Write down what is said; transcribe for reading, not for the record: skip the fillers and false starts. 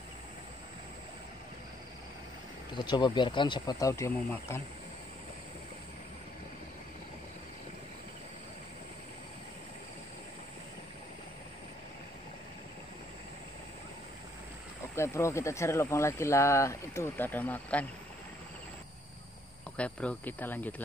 Kita coba biarkan, siapa tahu dia mau makan. Oke bro, kita cari lubang lagi lah. Itu udah ada makan. Oke bro, kita lanjut.